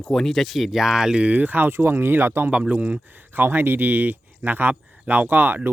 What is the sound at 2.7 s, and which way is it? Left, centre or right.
Speech, right.